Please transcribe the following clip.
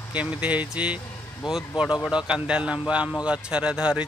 କେମିତି ହେଇଛି। ବହୁତ ବଡ଼ ବଡ଼ କାନ୍ଦିଆ ଲେମ୍ବୁ ଆମ ଗଛରେ ଧରି।